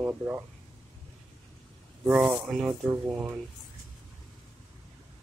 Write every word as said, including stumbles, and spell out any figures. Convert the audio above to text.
Mga bro. Bro, another one.